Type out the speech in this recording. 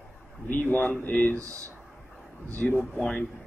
V1 is 0.